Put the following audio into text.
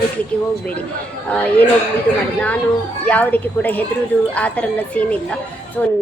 ಭಾವಿಸಲಿಕ್ಕೆ ಹೋಗಬೇಡಿ. ಏನೋ ಇದು ಮಾಡಿ, ನಾನು ಯಾವುದಕ್ಕೆ ಕೂಡ ಹೆದರುವುದು ಆ ಥರ ಎಲ್ಲ ಸೀನಿಲ್ಲ. ಸೊ.